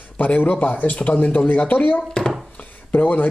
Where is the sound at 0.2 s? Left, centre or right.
Left.